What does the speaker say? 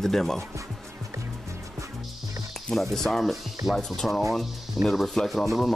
The demo. When I disarm it, lights will turn on and it'll reflect it on the remote.